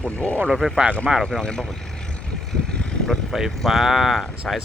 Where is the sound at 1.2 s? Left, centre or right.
Centre.